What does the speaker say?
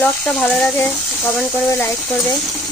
ব্লগটা ভালো লাগে কমেন্ট করবে, লাইক করবে।